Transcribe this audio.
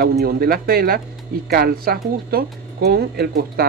La unión de las telas y calza justo con el costado.